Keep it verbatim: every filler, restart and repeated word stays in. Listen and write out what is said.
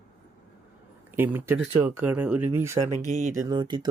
Limited സ്റ്റോക്കാണ്. ഒരു പീസാണെങ്കിൽ ഇരുന്നൂറ്റി.